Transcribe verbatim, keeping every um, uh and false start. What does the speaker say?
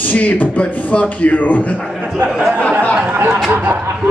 Cheap, but fuck you.